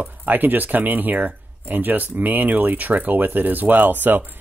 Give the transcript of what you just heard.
I can just come in here and just manually trickle with it as well. So